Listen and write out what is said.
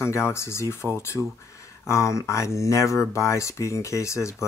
Galaxy Z Fold 2. I never buy Spigen cases, but